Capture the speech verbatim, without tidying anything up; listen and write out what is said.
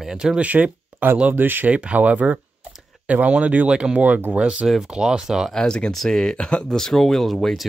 In terms of shape, I love this shape. However, if I want to do like a more aggressive claw style, as you can see, the scroll wheel is way too